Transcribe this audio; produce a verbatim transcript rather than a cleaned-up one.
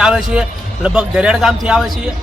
આવે છે, લગભગ દરેડ ગામથી આવે છે.